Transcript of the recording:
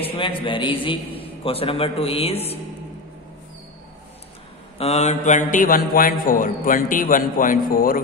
Students, very easy. Question number 2 is 21.4. 21.4.